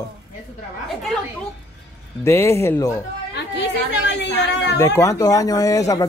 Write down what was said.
Es su trabajo. Es que lo tú. Déjelo. Aquí sí se vale llorar. ¿De cuántos años es esa?